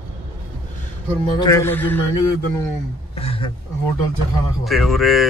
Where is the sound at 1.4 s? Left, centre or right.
Centre.